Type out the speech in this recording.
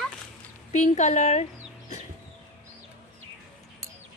Pink color.